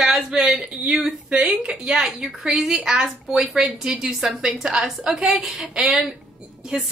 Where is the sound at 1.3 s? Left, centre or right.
Centre.